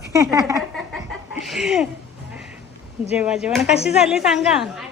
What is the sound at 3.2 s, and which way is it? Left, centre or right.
A man's voice, centre.